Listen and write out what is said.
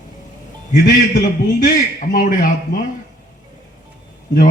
இதயத்துல பூந்து அம்மாவுடைய ஆத்மா. இங்க.